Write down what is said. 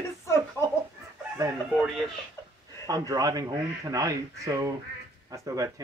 It's so cold. Then 40-ish. I'm driving home tonight, so I still got 10.